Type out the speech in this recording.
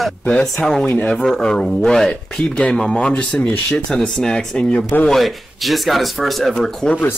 Best Halloween ever or what? Peep game, my mom just sent me a shit ton of snacks, and your boy just got his first ever corporate.